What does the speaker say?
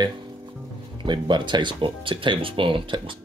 Maybe about a tablespoon.